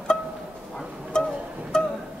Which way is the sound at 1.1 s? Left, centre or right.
Centre.